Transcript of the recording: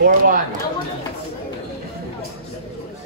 4-1.